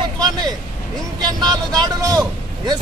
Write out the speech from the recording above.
ప్రభుత్వాన్ని ఇంకెన్నాళ్ళు దాడులు?